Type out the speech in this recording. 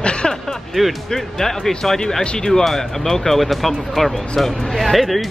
Dude, that, okay, so I do actually do a mocha with a pump of caramel, so. Yeah. Hey, there you